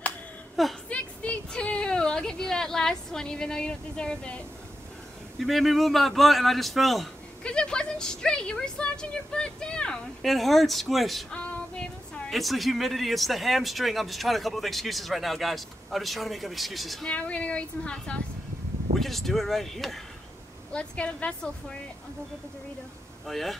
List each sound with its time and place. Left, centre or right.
0.8 s a sound: centre
5.4 s speech: centre
7.4 s speech: centre
12.3 s speech: centre
17.0 s speech: centre
18.9 s speech: centre
20.7 s speech: centre
23.2 s speech: centre